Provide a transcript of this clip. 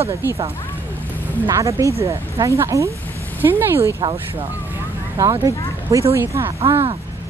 的地方，拿着杯子，然后一看，哎，真的有一条蛇。然后他回头一看啊。